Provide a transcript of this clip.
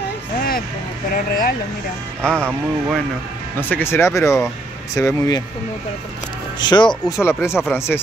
Para regalo, mira. Ah, muy bueno. No sé qué será, pero se ve muy bien. Como para tomar. Yo uso la prensa francesa.